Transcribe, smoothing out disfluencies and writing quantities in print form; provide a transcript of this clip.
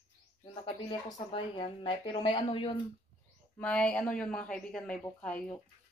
Yung nakabili ako sa bayan, pero may ano yun. May ano yun mga kaibigan, may bukayo.